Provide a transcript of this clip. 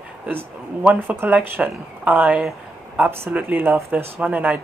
It's a wonderful collection. I absolutely love this one, and I